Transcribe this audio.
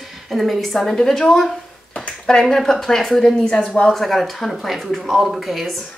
And then maybe some individual. But I'm going to put plant food in these as well because I got a ton of plant food from all the bouquets.